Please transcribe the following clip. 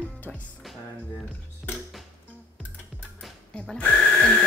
Twice. And then just here. Et voilà. Then you can